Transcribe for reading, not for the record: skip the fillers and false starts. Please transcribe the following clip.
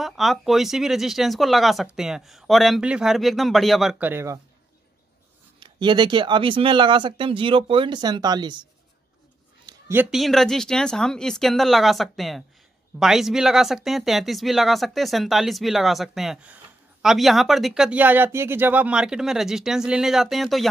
आप कोई सी भी रेजिस्टेंस को लगा सकते हैं और एम्पलीफायर भी एकदम बढ़िया वर्क करेगा। ये देखिए, अब इसमें लगा सकते हैं हम 0.47। ये तीन रेजिस्टेंस हम इसके अंदर लगा सकते हैं। 22 भी लगा सकते हैं, 33 भी लगा सकते हैं, 47 भी लगा सकते हैं। अब यहाँ पर दिक्कत ये आ जाती है कि जब आप मार्केट में रेजिस्टेंस लेने जाते हैं तो।